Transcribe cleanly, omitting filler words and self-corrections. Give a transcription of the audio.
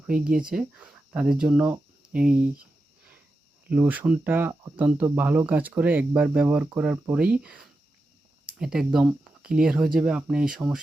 হয়ে গিয়েছে, তাদের জন্য এই লোশনটা অত্যন্ত ভালো কাজ করে। একবার ব্যবহার করার পরেই এটা একদম ক্লিয়ার হয়ে যাবে। আপনি এই সমস্যা।